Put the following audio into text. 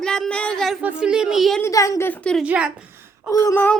Evlenmeye özel fasulyemi yeniden göstereceğim. O zaman.